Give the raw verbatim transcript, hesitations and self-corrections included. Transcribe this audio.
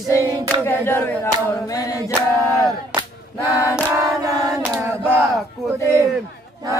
Sing together with our manager. Na na na na Baku team. Na.